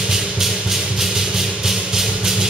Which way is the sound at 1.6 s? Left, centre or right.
Centre.